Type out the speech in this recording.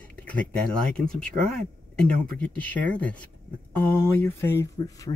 to click that like and subscribe. And don't forget to share this with all your favorite friends.